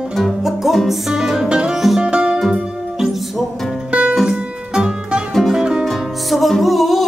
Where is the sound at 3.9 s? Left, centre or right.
Right.